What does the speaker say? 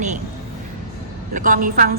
เอง แล้วก็มีฟัง